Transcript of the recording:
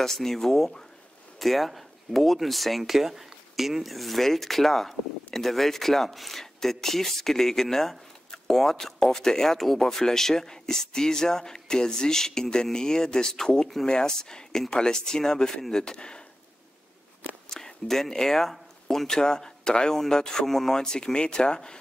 Das Niveau der Bodensenke in der Welt klar. Der tiefstgelegene Ort auf der Erdoberfläche ist dieser, der sich in der Nähe des Toten Meers in Palästina befindet. Denn er unter 395 Meter.